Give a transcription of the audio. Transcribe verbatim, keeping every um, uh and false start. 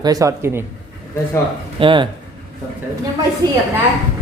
ไฟช็อตกินนี่ ได้ช็อต เออ ช็อตใช้ ยังไม่เสียบนะ